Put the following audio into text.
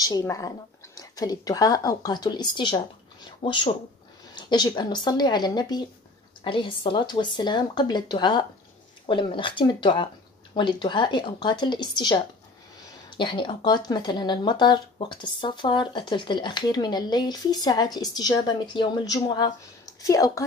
شيء معنا. فللدعاء أوقات الاستجابة وشروط. يجب أن نصلي على النبي عليه الصلاة والسلام قبل الدعاء ولما نختم الدعاء. وللدعاء أوقات الاستجابة، يعني أوقات مثلا المطر، وقت السفر، الثلث الأخير من الليل، في ساعات الاستجابة مثل يوم الجمعة، في أوقات.